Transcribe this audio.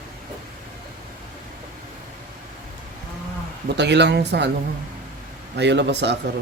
Butang ilang sa ano, ha? Ayaw labas sa akaro.